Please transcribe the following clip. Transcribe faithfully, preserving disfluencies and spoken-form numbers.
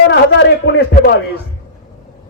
हजार एकोणीस ते बावीस.